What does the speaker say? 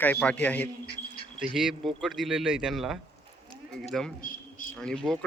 काही पाठी आहेत. तर हे बोकड दिलेलं आहे त्यांना एकदम आणि बोकड.